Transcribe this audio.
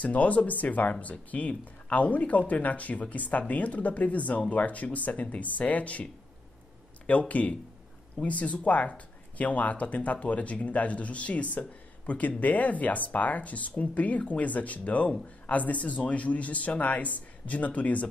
Se nós observarmos aqui, a única alternativa que está dentro da previsão do artigo 77 é o quê? O inciso 4º, que é um ato atentatório à dignidade da justiça, porque deve às partes cumprir com exatidão as decisões jurisdicionais de natureza